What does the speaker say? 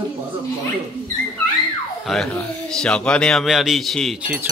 哎，小瓜，你有没有力气去？